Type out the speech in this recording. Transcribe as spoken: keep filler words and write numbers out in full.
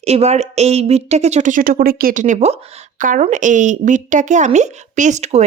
এবার এই বিটটাকে ছোটো ছোটো করে কেটে নেব, কারণ এই বিটটাকে আমি পেস্ট করে।